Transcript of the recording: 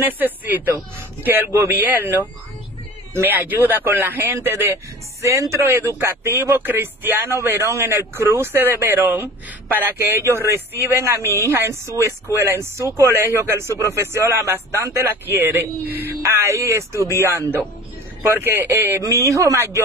Necesito que el gobierno me ayuda con la gente de Centro Educativo Cristiano Verón en el cruce de Verón, para que ellos reciben a mi hija en su escuela, en su colegio, que su profesora bastante la quiere, ahí estudiando. Porque mi hijo mayor.